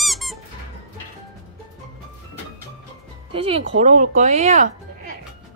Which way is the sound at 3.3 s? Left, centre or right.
Right.